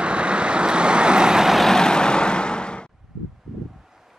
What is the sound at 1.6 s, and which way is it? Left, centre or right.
Vehicle, centre.